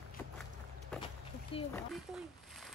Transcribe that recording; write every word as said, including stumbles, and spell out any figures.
Kasi yung dito eh.